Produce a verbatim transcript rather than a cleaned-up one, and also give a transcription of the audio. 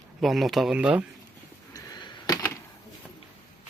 Vanna otağında.